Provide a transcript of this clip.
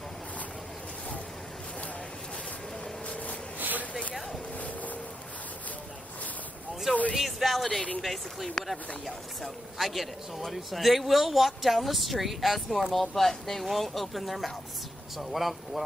What did they yell? So he's validating basically whatever they yelled, so I get it. So what he's saying? They will walk down the street as normal, but they won't open their mouths. So what I'm